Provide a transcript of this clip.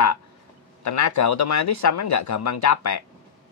Tenaga, otomatis sampean nggak gampang capek.